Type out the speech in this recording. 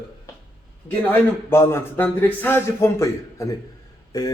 Gene aynı bağlantıdan direkt sadece pompayı hani.